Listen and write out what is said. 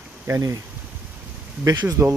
Yəni 500 dollar.